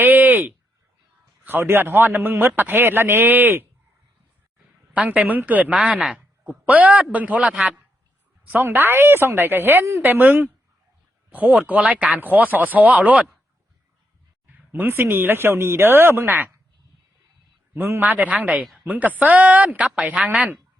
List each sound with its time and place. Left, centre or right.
0.0 s a sound: right
1.5 s speech: right
4.9 s speech: centre
14.7 s speech: right
17.7 s speech: right